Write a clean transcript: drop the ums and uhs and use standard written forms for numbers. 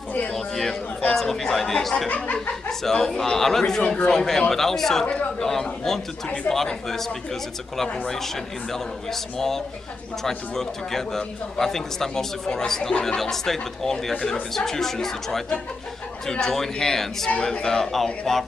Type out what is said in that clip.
For 12 years, and we followed some of his ideas too. So I learned from him, but I also wanted to be part of this because it's a collaboration in Delaware. We're small, we try to work together. But I think it's time also for us, not only at Del State, but all the academic institutions to try to join hands with our partners.